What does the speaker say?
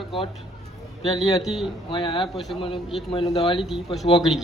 ગોઠ પહેલી હતી, અહીંયા આવ્યા પછી મને એક મહિનો દવા લીધી, પછી ઓગળી.